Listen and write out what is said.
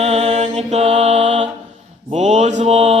Будзь.